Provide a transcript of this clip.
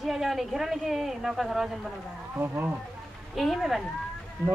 जिया जाने घेरा लेके नौका घर जन बनल बा। हाँ। यही में बानी।